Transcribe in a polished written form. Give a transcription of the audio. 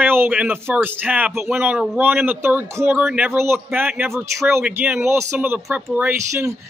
In the first half, but went on a run in the third quarter, never looked back, never trailed again. What was some of the preparation?